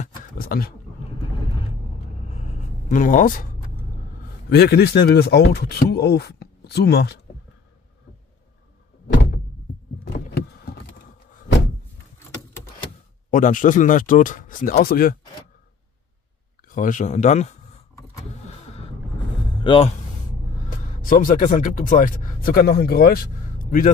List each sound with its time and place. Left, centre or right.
0.0 s wild animals: left
2.3 s writing: left
4.5 s speech: left
9.0 s door: left
10.0 s a sound: left
13.3 s speech: left
16.6 s speech: left
19.6 s speech: left
21.0 s speech: left